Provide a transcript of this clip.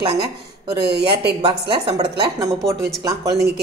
ஒரு ஏர்டைட் பாக்ஸில் சம்படத்தில் நம்ம போட்டு வச்சுக்கலாம். குழந்தைங்க.